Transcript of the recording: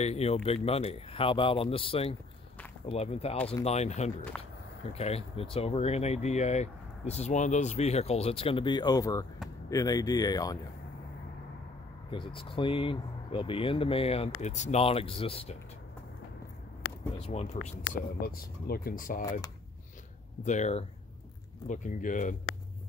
You know, big money. How about on this thing? 11,900. Okay, it's over NADA. This is one of those vehicles that's going to be over NADA on you because it's clean, it'll be in demand, it's non-existent, as one person said. Let's look inside there, looking good.